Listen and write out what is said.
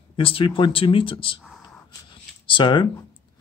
is 3.2 meters. So